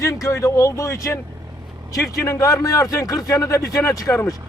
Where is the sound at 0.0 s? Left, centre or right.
Left.